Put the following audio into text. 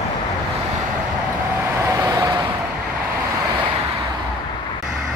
(no speech)